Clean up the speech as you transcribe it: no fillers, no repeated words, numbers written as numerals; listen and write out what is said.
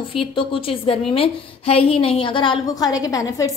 मुफीद तो कुछ इस गर्मी में है ही नहीं। अगर आलू बुखारे के बेनिफिट्स।